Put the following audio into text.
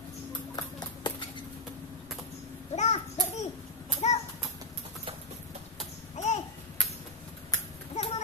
Sudah, duduk tepi. Masuk. Lagi. Masuk semua.